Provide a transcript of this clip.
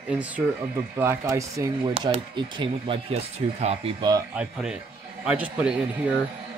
Insert of the Black Icing, which it came with my PS2 copy, but I just put it in here.